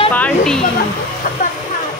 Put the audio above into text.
Party.